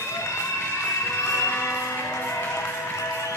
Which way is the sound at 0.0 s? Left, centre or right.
Left.